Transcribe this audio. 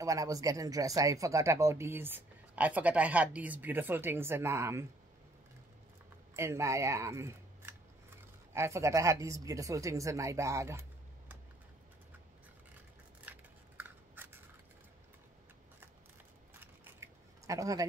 When I was getting dressed, I forgot about these. I forgot I had these beautiful things in my, I forgot I had these beautiful things in my bag. I don't have any.